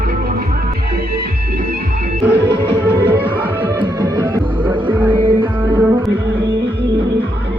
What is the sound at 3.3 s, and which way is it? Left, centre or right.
Music, centre.